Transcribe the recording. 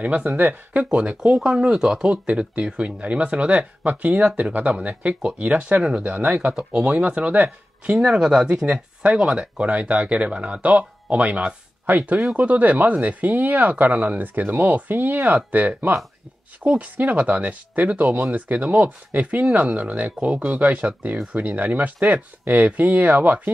りますんで、結構ね、交換ルートは通ってるっていう風になりますので、まあ気になってる方もね、結構いらっしゃるのではないかと思いますので、気になる方はぜひね、最後までご覧いただければなと思います。はい、ということで、まずね、フィンエアからなんですけども、フィンエアって、まあ、飛行機好きな方はね、知ってると思うんですけども、フィンランドのね、航空会社っていう風になりまして、フィンエアはフィ